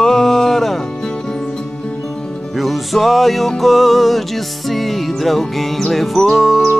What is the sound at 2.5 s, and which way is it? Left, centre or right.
Music, centre.